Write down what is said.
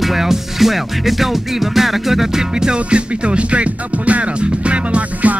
Well, swell, it don't even matter, cause I tippy toe, tippy toe, straight up a ladder, flaming like a fire.